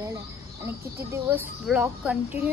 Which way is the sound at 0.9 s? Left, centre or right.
Centre.